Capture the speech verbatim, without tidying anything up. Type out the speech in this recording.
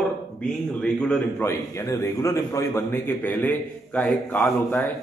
Being regular employ, यानी regular employ बनने के पहले का एक काल होता है।